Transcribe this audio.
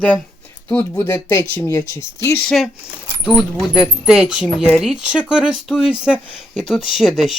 Тут буде те, чим я частіше, тут буде те, чим я рідше користуюся, і тут ще дещо.